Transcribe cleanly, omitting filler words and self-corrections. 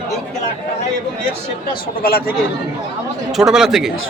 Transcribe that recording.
এই কালারটা হয় এবং এর শেপটা ছোটবেলা থেকে এরকম। ছোটবেলা থেকে।